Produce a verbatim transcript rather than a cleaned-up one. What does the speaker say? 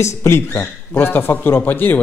Здесь плитка, просто фактура по дереву.